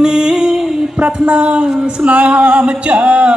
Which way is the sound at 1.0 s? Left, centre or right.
Right.